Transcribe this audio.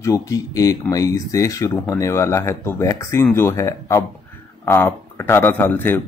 जो कि 1 मई से शुरू होने वाला है। तो वैक्सीन जो है अब आप 18 साल से